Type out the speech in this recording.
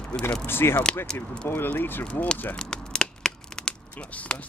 We're going to see how quickly we can boil a litre of water. That's